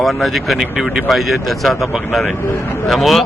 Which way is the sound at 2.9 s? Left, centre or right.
Centre.